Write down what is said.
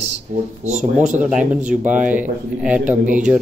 So most of the diamonds you buy at a major